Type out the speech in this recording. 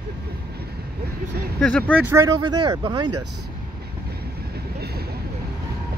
What did you say? There's a bridge right over there behind us. That's the long way.